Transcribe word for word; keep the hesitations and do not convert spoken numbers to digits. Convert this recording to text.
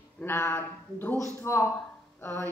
Na društvo.